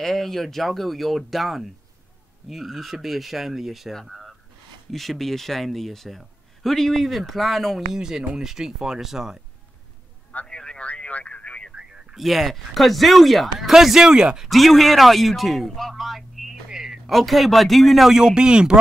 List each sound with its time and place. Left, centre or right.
0.0 s a man's voice: centre
7.9 s speech: centre
10.4 s a sound: centre
11.7 s a sound: centre
12.2 s a man's voice: centre
14.5 s a man's voice: centre
16.6 s a sound: centre
17.1 s a man's voice: centre
18.1 s speech: centre